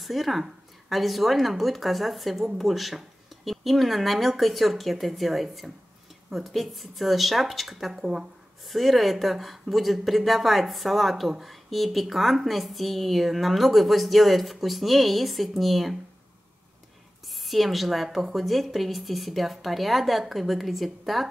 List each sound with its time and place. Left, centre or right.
0.0 s a woman's voice: centre
17.3 s a woman's voice: centre